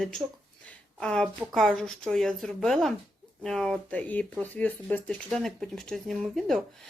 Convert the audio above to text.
Покажу, що я зробила. От, і про свій особистий щоденник потім ще зніму відео.